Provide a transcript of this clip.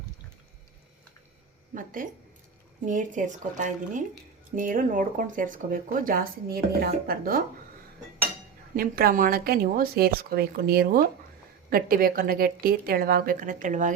ಮತ್ತು ನೀರು ಸೇರಿಸ್ಕೊತಾ ಇದ್ದೀನಿ. ನೀರು ನೋಡ್ಕೊಂಡು ಸೇರಿಸ್ಕೋಬೇಕು, ಜಾಸ್ತಿ ನೀರು ನೀರು ಹಾಕ್ಬಾರ್ದು. ನಿಮ್ಮ ಪ್ರಮಾಣಕ್ಕೆ ನೀವು ಸೇರಿಸ್ಕೋಬೇಕು ನೀರು. ಗಟ್ಟಿ ಬೇಕಂದ್ರೆ ಗಟ್ಟಿ, ತೆಳುವಾಗಬೇಕಂದ್ರೆ ತೆಳುವಾಗಿ.